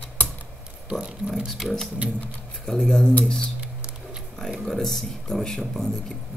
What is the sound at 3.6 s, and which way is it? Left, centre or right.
Music, right.